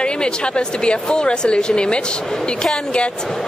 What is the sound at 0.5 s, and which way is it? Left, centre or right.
Speech, left.